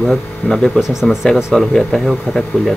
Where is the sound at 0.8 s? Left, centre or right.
Centre.